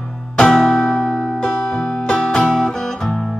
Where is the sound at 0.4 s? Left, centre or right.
Centre.